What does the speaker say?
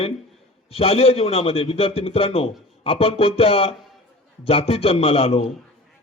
शालेय जीवनामध्ये विद्यार्थी मित्रांनो, आपण कोणत्या जातीत जन्माला आलो?